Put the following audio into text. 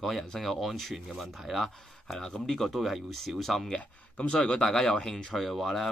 講人身有安全嘅問題啦，係啦，咁呢個都係要小心嘅。咁所以如果大家有興趣嘅話咧，